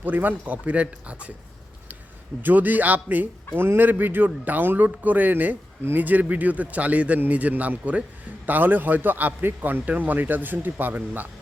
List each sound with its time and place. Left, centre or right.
0.0 s a man's voice: right
2.4 s a man's voice: right